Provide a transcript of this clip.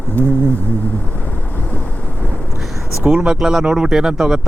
School ಮಕ್ಕಳೆಲ್ಲ ನೋಡ್ಬಿಟ್ಟು ಏನಂತ ಗೊತ್ತಾ?